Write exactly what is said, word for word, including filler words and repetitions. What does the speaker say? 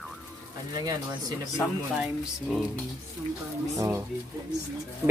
Ano lang yan, once in a blue moon. Sometimes, maybe. Sometimes. Oh.